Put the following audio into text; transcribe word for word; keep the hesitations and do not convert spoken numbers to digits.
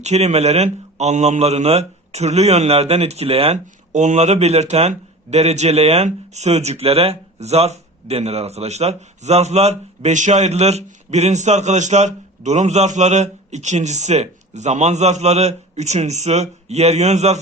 Kelimelerin anlamlarını türlü yönlerden etkileyen, onları belirten, dereceleyen sözcüklere zarf denir arkadaşlar. Zarflar beşe ayrılır. Birincisi arkadaşlar durum zarfları, ikincisi zaman zarfları, üçüncüsü yer yön zarfları.